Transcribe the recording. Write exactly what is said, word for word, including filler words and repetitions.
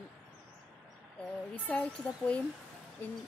Uh, recite the poem in.